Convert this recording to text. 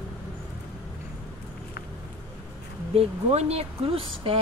Begônia Cruz.